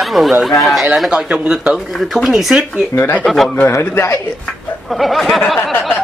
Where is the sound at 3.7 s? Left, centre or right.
Left.